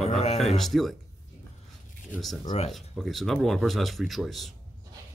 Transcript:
You're stealing, in a sense. Right. Okay, so number one, a person has free choice.